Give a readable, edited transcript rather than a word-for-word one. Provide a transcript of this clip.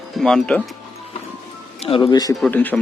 মানটা আরো বেশি প্রোটিন।